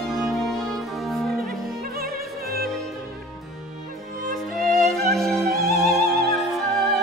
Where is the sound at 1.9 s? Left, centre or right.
Right.